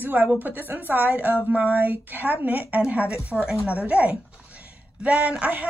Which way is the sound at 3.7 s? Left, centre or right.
Right.